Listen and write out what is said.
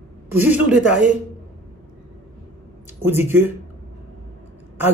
Pou jij nou detaye, ou di ke.